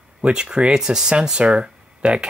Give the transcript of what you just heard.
which creates a sensor that